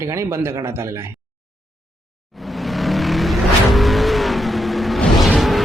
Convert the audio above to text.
ठिकाणी बंद करण्यात आलेला आहे.